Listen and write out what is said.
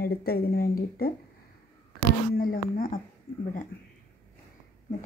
എടുത്ത് ഇതിന് വേണ്ടിയിട്ട് കണ്ണിലൊന്ന് ഇവിടെ. എന്നിട്ട്.